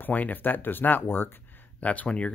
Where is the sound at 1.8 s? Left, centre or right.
Left.